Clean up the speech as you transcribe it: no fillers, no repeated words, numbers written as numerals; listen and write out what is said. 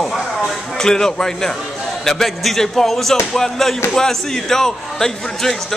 Clear it up right now. Now back to DJ Paul. What's up, boy? I love you, boy. I see you, dog. Thank you for the drinks, dog.